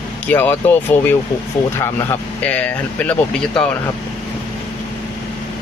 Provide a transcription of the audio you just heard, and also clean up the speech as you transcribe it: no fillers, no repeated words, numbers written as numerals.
เกียร์ออโต้4 wheel full time นะครับ แอร์เป็นระบบดิจิตอลนะครับ